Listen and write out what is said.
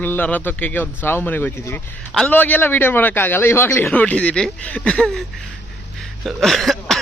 ಅರತೊಕ್ಕೆಗೆ ಒಂದು ಸಾವು ಮನೆಗೆ ಹೋಗ್ತಿದ್ದೀವಿ. ಅಲ್ಲಿ ಹೋಗಿ ಎಲ್ಲ ವೀಡಿಯೋ ಮಾಡೋಕ್ಕಾಗಲ್ಲ, ಇವಾಗಲೇ ಹೇಳ್ಬಿಟ್ಟಿದ್ದೀನಿ.